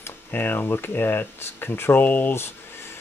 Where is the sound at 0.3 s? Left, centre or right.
Left.